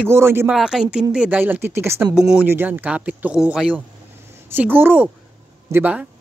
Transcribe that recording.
Siguro hindi makakaintindi dahil ang titigas ng bungo nyo dyan, kapit tuko kayo. Siguro, di ba?